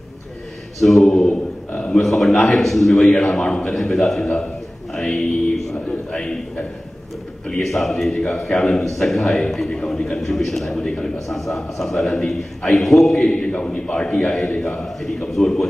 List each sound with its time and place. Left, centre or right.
0.7 s a man's voice: centre
7.6 s a man's voice: centre
13.2 s a man's voice: centre